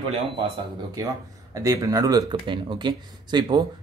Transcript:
வழியாகவும் பாஸ் ஆகுது, ஓகேவா? அதே இப்படி நடுவில் இருக்க plane. Okay, so இப்போது